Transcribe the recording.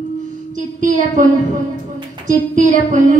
ചിത്തിര പൊൻ.